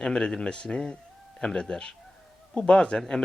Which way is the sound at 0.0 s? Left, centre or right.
Left.